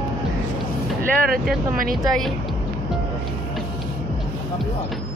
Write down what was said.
Leo, retira tu manito ahí.